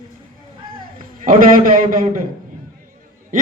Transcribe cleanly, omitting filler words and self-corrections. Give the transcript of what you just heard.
Out out out out.